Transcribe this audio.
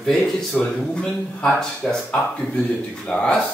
Welches Volumen hat das abgebildete Glas?